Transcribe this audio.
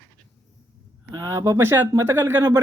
Papa Shat, matagal ka na ba?